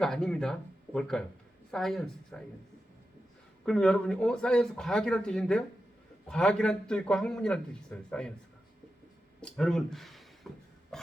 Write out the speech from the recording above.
아닙니다. 뭘까요? Science, science. 그러면 여러분이 science 과학이란 뜻인데요? 과학이란 뜻도 있고 학문이란 뜻이 있어요. Science가. 여러분.